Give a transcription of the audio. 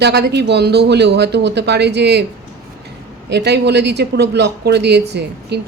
দেখাদেখি বন্ধ হলেও হয়তো হতে পারে যে এটাই বলে দিয়েছে, পুরো ব্লক করে দিয়েছে, কিন্তু।